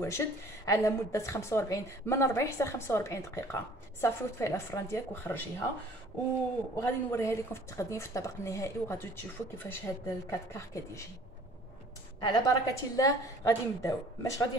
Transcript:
واجد على مده 45، من 40 حتى 45 دقيقة. صافي، وطفي على الفران ديالك وخرجيها، وغادي نوريها لكم في التقديم في الطبق النهائي، وغادي تشوفوا كيفاش هاد ال quatre quarts كتجي. على بركة الله غادي نبداو. ماش غادي.